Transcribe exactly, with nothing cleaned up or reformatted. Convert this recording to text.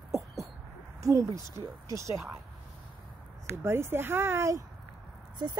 Oh, oh, don't be scared. Just say hi. Say, buddy, say hi. Say